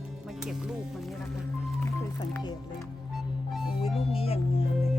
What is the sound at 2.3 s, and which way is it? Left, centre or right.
Speech, centre.